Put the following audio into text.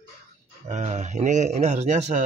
Nah, ini harusnya.